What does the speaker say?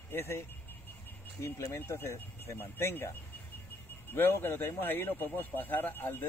ese implemento se mantenga. Luego que lo tenemos ahí, lo podemos pasar al